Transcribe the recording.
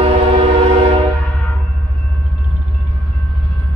(no speech)